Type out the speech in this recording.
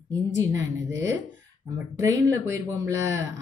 இன்ஜின்னா என்னது? நம்ம ட்ரெயினில் போயிருப்போம்ல.